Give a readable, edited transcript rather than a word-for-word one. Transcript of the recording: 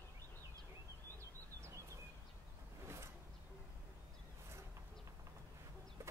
(no speech)